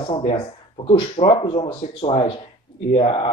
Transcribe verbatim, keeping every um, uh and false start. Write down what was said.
dessa, porque os próprios homossexuais e a,